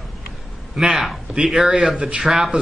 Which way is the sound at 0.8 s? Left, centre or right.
Centre.